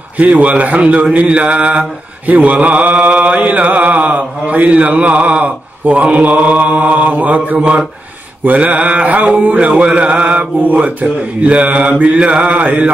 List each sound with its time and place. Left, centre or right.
0.2 s mantra: right